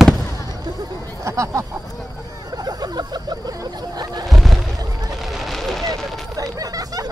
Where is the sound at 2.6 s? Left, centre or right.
Right.